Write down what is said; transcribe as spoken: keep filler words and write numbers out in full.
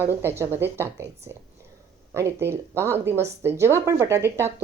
काढून त्याच्यामध्ये टाकायचे आणि तेल पहा अगदी मस्त. जेव्हा आपण बटाटे टाकतो.